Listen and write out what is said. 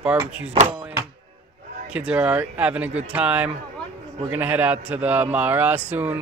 Barbecue's going. Kids are having a good time. We're gonna head out to the Me'ara soon.